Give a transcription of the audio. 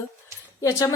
याच्यामध्ये.